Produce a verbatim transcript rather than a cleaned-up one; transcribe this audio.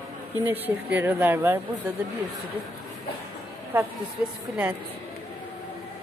Yine şefleralar var. Burada da bir sürü kaktüs ve sukulent.